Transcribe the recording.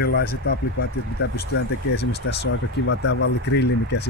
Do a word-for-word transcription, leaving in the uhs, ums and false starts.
Erilaiset applikaatiot, mitä pystytään tekemään. Esimerkiksi tässä on aika kiva tämä Valligrilli, mikä.